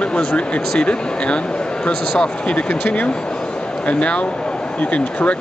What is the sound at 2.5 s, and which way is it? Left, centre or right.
Speech, left.